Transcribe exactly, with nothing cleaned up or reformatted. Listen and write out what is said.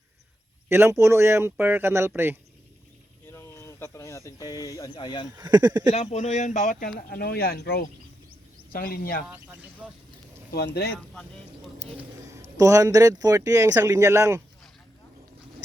Ilang puno yan per kanal, pre? Yun ang tatanungin natin kay An- Ayan. Ilang puno yan? Bawat kan ano yan, row? Isang linya. two hundred. two hundred forty ang isang linya lang.